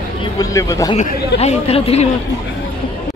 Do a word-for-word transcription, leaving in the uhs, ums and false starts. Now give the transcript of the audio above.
কি বললে বাতান? ভাই তাড়াতাড়ি।